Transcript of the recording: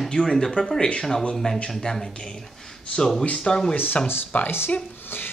During the preparation, I will mention them again. So we start with some spicy.